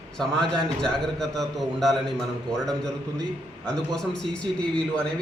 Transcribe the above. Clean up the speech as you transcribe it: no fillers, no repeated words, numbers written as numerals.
సమాజాన్ని జాగ్రత్తతో ఉండాలని మనం కోరడం జరుగుతుంది. అందుకోసం సీసీటీవీలు అనేవి.